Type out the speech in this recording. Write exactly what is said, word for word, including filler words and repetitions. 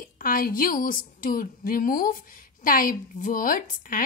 Are used to remove typed words and